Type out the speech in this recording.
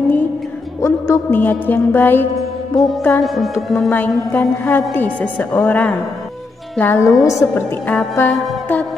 Ini untuk niat yang baik, bukan untuk memainkan hati seseorang. Lalu seperti apa tata